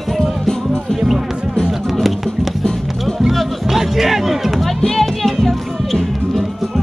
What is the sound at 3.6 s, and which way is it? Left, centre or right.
Music, centre.